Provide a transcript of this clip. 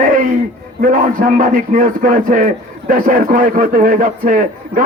এই মিলন সাংবাদিক নিউজ করেছে, দেশের ক্ষয়ক্ষতি হয়ে যাচ্ছে।